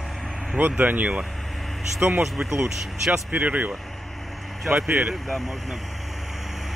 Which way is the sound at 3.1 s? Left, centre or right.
Right.